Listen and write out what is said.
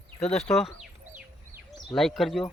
તો દોસ્તો, લાઈક કરજો.